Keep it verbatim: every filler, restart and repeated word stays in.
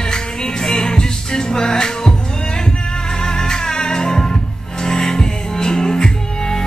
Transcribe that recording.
Anything just to buy overnight. Any.